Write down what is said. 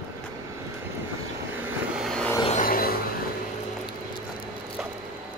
(no speech)